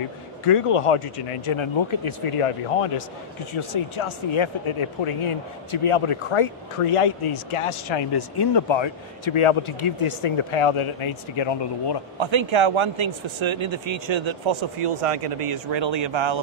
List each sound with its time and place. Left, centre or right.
0.5 s speech: left
12.2 s speech: right
14.8 s speech: right